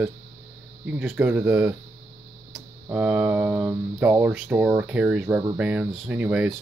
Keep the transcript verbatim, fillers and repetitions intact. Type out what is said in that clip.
You can just go to the um, dollar store, carries rubber bands. Anyways.